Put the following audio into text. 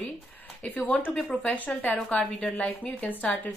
If you want to be a professional tarot card reader like me, you can start your